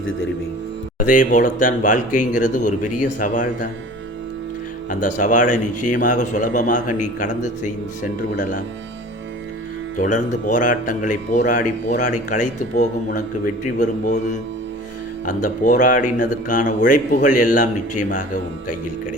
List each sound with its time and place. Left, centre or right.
0.9 s a man's voice: left
4.9 s a man's voice: left
10.0 s a man's voice: left
15.3 s a man's voice: left